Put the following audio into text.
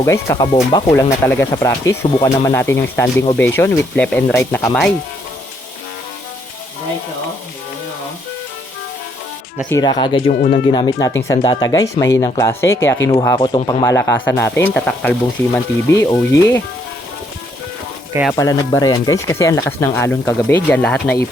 Guys, kakabomba, kulang na talaga sa practice. Subukan naman natin yung standing ovation with left and right na kamay. Guys, oh. Tignan nyo, oh. Nasira kagad yung unang ginamit nating sandata guys, mahinang klase, kaya kinuha ko tong pangmalakasan natin, tatak Kalbong Seaman TV, oh yeah! Kaya pala nagbara yan guys kasi ang lakas ng alon kagabi, dyan lahat na.